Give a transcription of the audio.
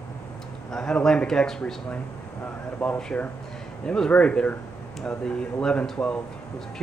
I had a Lambic X recently at a bottle share, and it was very bitter. The 11-12 was